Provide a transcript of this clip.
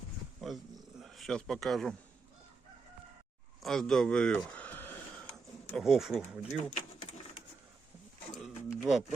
Ось, зараз покажу. Ось довів гофру вдів. Два.